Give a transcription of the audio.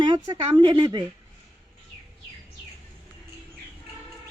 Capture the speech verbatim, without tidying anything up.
মনে হচ্ছে কামড়ে নেবে।